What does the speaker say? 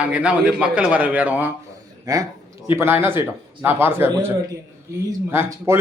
அங்கே என்ன வந்து மக்கள் வர இடம். இப்போ நான் என்ன செய்யட்டும்? நான் ஃபாரஸ்ட்கார பிடிச்சேன். ப்ளீஸ். போலீஸ்.